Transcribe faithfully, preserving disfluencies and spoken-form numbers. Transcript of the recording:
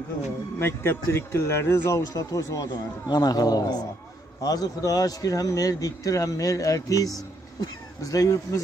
Maktab direktorlari, zavuchlar to'y sovg'adan. Ana xolos. Hozir Xudoga shukr, hamma yer diktor, hamma yer artist. Bizlar yuribmiz.